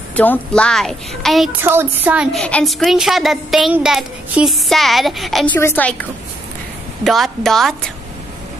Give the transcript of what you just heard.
Don't lie. And I told Sun and screenshot the thing that he said, and she was like, dot dot.